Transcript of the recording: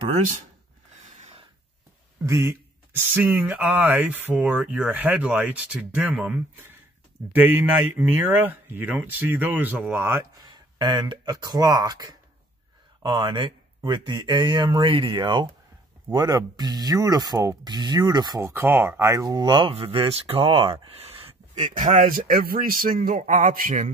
The seeing eye for your headlights to dim them. Day-night mirror, you don't see those a lot. And a clock on it with the AM radio. What a beautiful, beautiful car. I love this car. It has every single option.